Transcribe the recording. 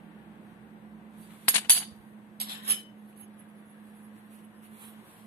(no speech)